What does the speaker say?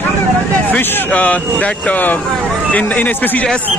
Fish that in a species S.